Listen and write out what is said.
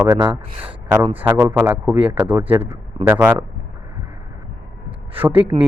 হবে না, কারণ ছাগল পালা খুবই একটা ধৈর্যের ব্যাপার। সঠিক।